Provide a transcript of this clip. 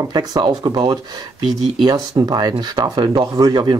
Komplexer aufgebaut wie die ersten beiden Staffeln. Doch würde ich auf jeden